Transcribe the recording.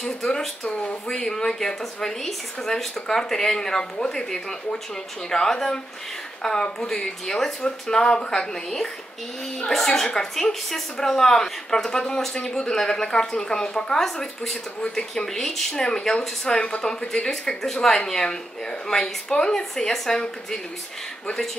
Очень здорово, что вы многие отозвались и сказали, что карта реально работает. Я этому очень-очень рада. Буду ее делать вот на выходных. И почти уже картинки все собрала. Правда, подумала, что не буду, наверное, карту никому показывать. Пусть это будет таким личным. Я лучше с вами потом поделюсь, когда желания мои исполнятся, я с вами поделюсь. Будет очень